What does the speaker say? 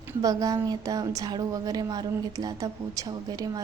बघा, मी आता झाडू वगैरे मारून घेतला, आता पोछा वगैरे.